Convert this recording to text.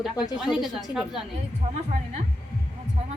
পঞ্চায়েত সদস্য ছিলেন? 6 মাস হয়নি না? 6 মাস।